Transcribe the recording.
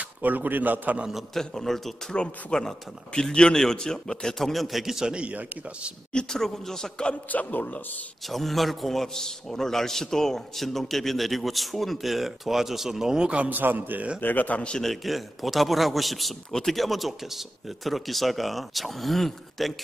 얼굴이 나타났는데 도널드 트럼프가 나타나. billionaire죠. 뭐 대통령 되기 전에 이야기 같습니다. 이 트럭 운전사 깜짝 놀랐어. 정말 고맙소. 오늘 날씨도 진동깨비 내리고 추운데 도와줘서 너무 감사한데 내가 당신에게 보답을 하고 싶습니다. 어떻게 하면 좋겠어? 트럭 기사가 정 thank you.